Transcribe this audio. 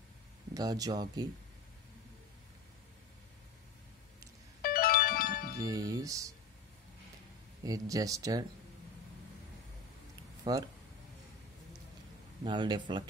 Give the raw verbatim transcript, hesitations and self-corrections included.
The jockey J is adjusted for null deflection.